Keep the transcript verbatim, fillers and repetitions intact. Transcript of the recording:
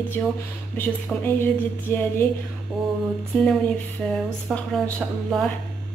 الفيديو باش يوصلكم اي جديد ديالي، وتسناوني في وصفه أخرى ان شاء الله.